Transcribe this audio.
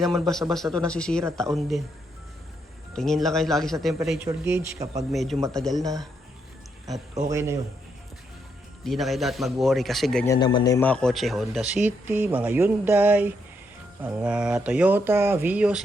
Naman basta-basta to nasisira, taon din. Tingin lang kayo lagi sa temperature gauge kapag medyo matagal na at okay na yun. Di na kayo dapat mag-worry kasi ganyan naman na yung mga kotse, Honda City, mga Hyundai, mga Toyota, Vios.